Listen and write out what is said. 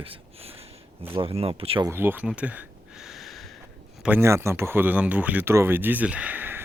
Загнав, почав глохнути. Понятно, походу, там двохлітровий дизель.